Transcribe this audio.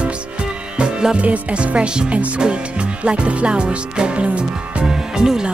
Love is as fresh and sweet, like the flowers that bloom. New love.